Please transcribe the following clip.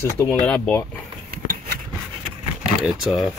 This is the one that I bought. It's a